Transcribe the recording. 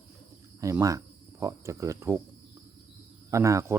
ให้มาก เพราะจะเกิดทุกข์ อนาคต